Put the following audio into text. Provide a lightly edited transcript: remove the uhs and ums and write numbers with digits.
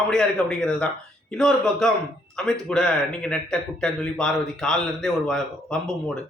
காமெடியாக இருக்குது அப்படிங்கிறது தான். இன்னொரு பக்கம் அமித் கூட நீங்கள் நெட்டை குட்டைன்னு சொல்லி பார்வதி காலிலேருந்தே ஒரு வம்பு மூடு.